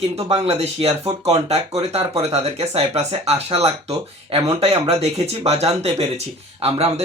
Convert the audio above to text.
কিন্তু Bangladesh airport contact করে তারপরে তাদেরকে সাইপ্রাসে আসা লাগতো, এমনটাই আমরা দেখেছি বা জানতে পেরেছি। আমরা আমাদের।